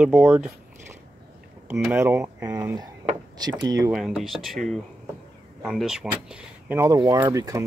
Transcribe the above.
Motherboard, the metal, and CPU, and these two on this one. And all the wire becomes